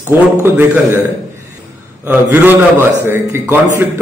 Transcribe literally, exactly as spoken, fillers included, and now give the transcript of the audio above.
Court को देखा जाए, विरोधाभास है कि कॉन्फ्लिक्ट।